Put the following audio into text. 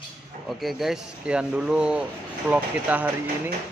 Oke guys, sekian dulu vlog kita hari ini.